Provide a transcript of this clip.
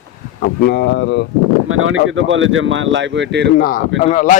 আপনার মানে অনেকে তো বলে যে লাইভ ওয়েট এরকম না। হবে না।